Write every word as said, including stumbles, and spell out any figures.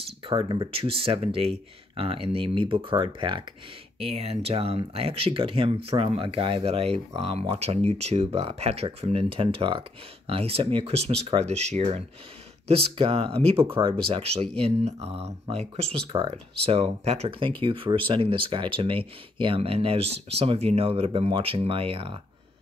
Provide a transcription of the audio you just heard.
Card number two seventy uh, in the Amiibo card pack. And um, I actually got him from a guy that I um, watch on YouTube, uh, Patrick from NintenTalk. Uh, he sent me a Christmas card this year, and this uh, Amiibo card was actually in uh, my Christmas card. So, Patrick, thank you for sending this guy to me. Yeah, and as some of you know that have been watching my uh,